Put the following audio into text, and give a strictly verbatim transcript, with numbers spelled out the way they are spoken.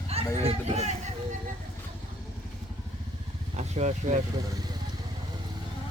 ভাই, এটা ধরেন। আসো আসো আসো।